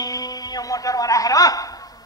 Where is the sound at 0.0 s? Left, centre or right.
Left.